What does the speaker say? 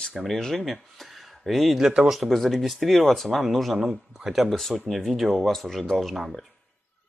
Режиме. И для того, чтобы зарегистрироваться, вам нужно, ну, хотя бы сотня видео у вас уже должна быть.